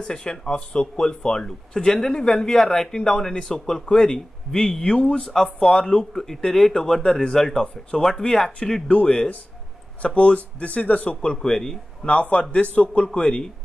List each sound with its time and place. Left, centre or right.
0.0 s a man's voice: centre
5.3 s a man's voice: centre; by 11.1 s left
11.4 s a man's voice: centre